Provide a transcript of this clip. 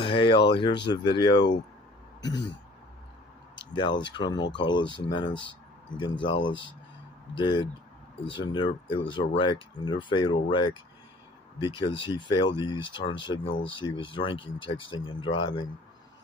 Hey y'all, here's a video Dallas criminal Carlos Jimenez Gonzalez did. It was a wreck, a near fatal wreck, because he failed to use turn signals. He was drinking, texting, and driving.